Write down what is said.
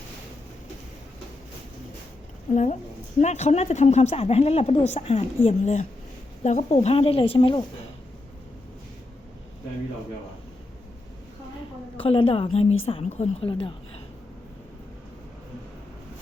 แล้วน่าเขาน่าจะทำความสะอาดไปให้แล้วแหละเพราะดูสะอาดเอี่ยมเลย เราก็ปูผ้าได้เลยใช่ไหมลูก ได้มีดอกเดียวอ่ะ เขาให้คน คนละดอกไงมีสามคนคนละดอก